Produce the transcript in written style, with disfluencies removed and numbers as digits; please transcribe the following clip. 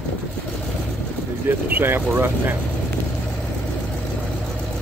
He's getting a sample right now.